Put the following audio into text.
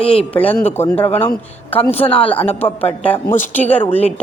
பிளந்து கொன்றவனும் கம்சனால் அனுப்பப்பட்ட முஷ்டிகர் உள்ளிட்ட.